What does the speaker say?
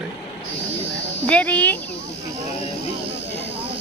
Jerry.